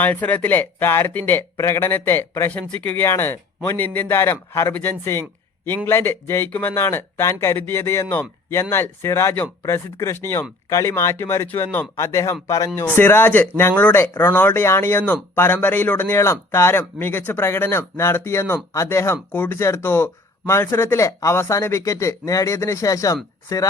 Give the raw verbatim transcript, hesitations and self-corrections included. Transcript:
മത്സരത്തിലെ താരത്തിന്റെ പ്രകടനത്തെ പ്രശംസിക്കുകയാണ് മുൻ ഇന്ത്യൻ താരം ഹർഭജൻ സിംഗ്. ഇംഗ്ലണ്ട് ജയിക്കുമെന്നാണ് താൻ കരുതിയത് എന്നും എന്നാൽ സിറാജും പ്രസിദ്ധ് കൃഷ്ണയും കളി മാറ്റിമറിച്ചുവെന്നും അദ്ദേഹം പറഞ്ഞു. സിറാജ് ഞങ്ങളുടെ റൊണാൾഡോയാണ് എന്നും പരമ്പരയിലുടനീളം താരം മികച്ച പ്രകടനം നടത്തിയെന്നും അദ്ദേഹം കൂട്ടിച്ചേർത്തു. മത്സരത്തിലെ അവസാന വിക്കറ്റ് നേടിയതിനു ശേഷം സിറാജ്.